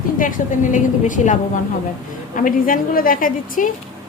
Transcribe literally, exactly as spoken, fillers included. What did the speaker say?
তিনটা একসাথে নিলে কিন্তু বেশি লাভবান হবেন। আমি ডিজাইনগুলো দেখা দিচ্ছি।